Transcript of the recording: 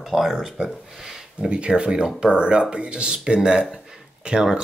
Pliers, but I'm gonna be careful you don't burr it up, but you just spin that counter.